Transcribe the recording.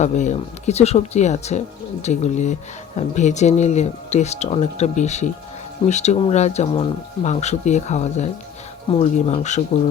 তবে কিছু সবজি আছে যেগুলি ভেজে নিলে টেস্ট অনেকটা বেশি। মিষ্টি কুমড়া যেমন মাংস দিয়ে খাওয়া যায়, মুরগির মাংস, গরুর।